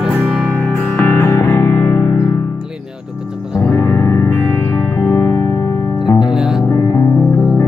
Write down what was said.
Clean ya, udah kenceng banget. Triple ya.